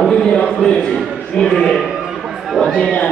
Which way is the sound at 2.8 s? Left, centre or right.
Left.